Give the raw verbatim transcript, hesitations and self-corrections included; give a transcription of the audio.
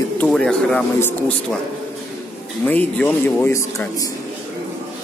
Территория храма искусства. Мы идем его искать.